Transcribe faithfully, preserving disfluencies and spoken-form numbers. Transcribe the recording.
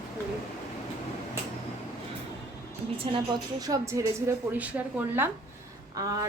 বিছানাপত্র সব ঝেড়ে ঝেড়ে পরিষ্কার করলাম। আর।